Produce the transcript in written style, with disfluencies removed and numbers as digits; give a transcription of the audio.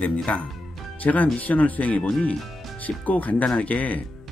됩니다. 제가 미션을 수행해보니 쉽고 간단하게.